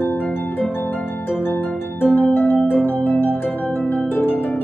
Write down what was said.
(no speech)